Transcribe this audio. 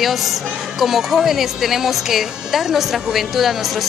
Dios, como jóvenes tenemos que dar nuestra juventud a nuestros